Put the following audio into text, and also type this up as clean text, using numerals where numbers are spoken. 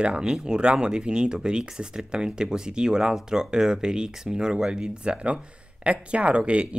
Rami, un ramo definito per x strettamente positivo, l'altro per x minore o uguale di 0. È chiaro che